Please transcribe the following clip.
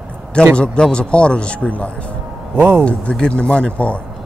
That was a part of the street life. Whoa. The getting the money part.